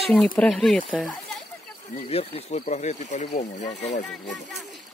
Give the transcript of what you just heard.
Еще не прогретая. Ну, верхний слой прогретый по-любому, я залазил в воду.